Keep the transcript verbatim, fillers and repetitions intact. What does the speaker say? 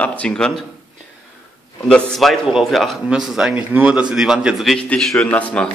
Abziehen könnt. Und das Zweite, worauf ihr achten müsst, ist eigentlich nur, dass ihr die Wand jetzt richtig schön nass macht.